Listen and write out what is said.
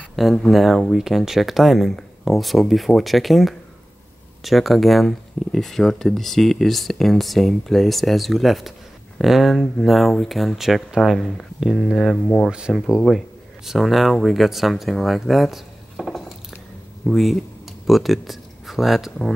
And now we can check timing. Also, before checking, check again if your TDC is in same place as you left. And now we can check timing in a more simple way. So now we got something like that. We put it flat on